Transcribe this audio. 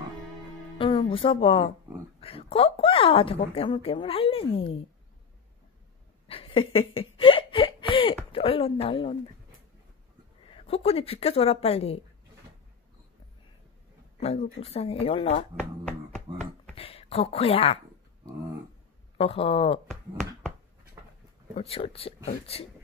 응, 무서워. 코코야, 자꾸 깨물깨물 할래니. 얼른 얼른. 코코니 비켜줘라, 빨리. 아이고, 불쌍해. 이리 올라와. 코코야. 어허. 옳지, 옳지, 옳지.